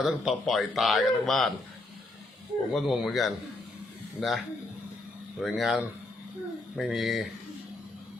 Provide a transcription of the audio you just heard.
ต้องต่อปล่อยตายกันทั้งบ้าน ผมก็งงเหมือนกัน นะ หน่วยงาน ไม่มี